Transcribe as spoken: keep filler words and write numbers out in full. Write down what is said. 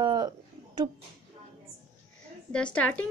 To the starting.